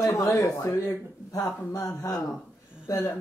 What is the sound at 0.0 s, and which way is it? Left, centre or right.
Speech, left.